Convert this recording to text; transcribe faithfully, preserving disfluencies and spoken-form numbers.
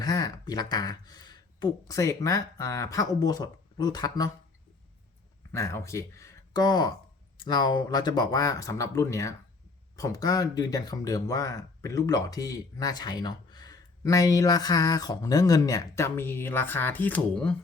ห้า ปีละกา ปลุกเสกนะอ่าพระอุโบสถรุทัศน์เนาะ นะโอเค ก็ เราเราจะบอกว่าสำหรับรุ่นเนี้ย ผมก็ยืนยันคำเดิมว่าเป็นรูปหล่อที่น่าใช้เนาะ ในราคาของเนื้อเงินเนี่ยจะมีราคาที่สูง